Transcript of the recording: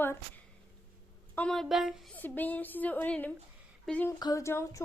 Var. Ama benim size önerim, bizim kalacağımız çok.